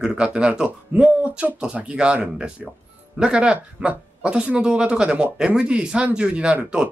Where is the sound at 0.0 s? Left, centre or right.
Centre.